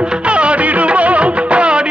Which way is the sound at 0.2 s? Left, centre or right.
Right.